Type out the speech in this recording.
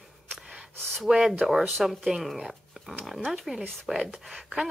suede or something, not really suede, kind